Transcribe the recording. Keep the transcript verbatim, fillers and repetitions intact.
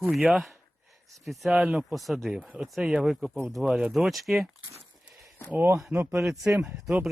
Я спеціально посадив. Оце я викопав два рядочки. О, ну перед цим добре.